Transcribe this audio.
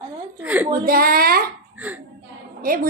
અરે ચૂપ બોલ. બુધા, એ.